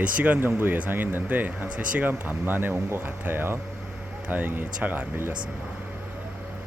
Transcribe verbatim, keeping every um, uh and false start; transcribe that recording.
네 시간 정도 예상했는데 한 세 시간 반 만에 온 것 같아요. 다행히 차가 안 밀렸습니다.